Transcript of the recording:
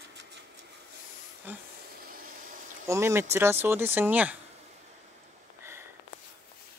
お目目つらそうですにゃ。